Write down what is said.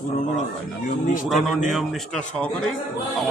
করা হয় না। পুরানো নিয়ম নিষ্ঠা সহকারেই।